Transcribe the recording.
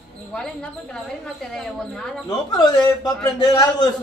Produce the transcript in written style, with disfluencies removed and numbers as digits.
Igual es no, porque la vez no te debe vos nada. No, pero va a aprender algo de su